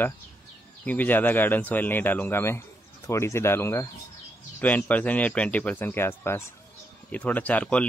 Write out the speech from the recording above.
क्योंकि ज़्यादा garden soil नहीं डालूंगा मैं, थोड़ी सी डालूंगा, 10% या 20% के आसपास। ये थोड़ा चारकोल।